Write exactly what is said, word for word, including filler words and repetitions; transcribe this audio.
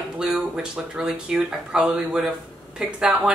Blue, which looked really cute. I probably would have picked that one.